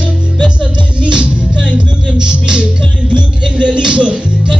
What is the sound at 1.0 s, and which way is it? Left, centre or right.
Music, right.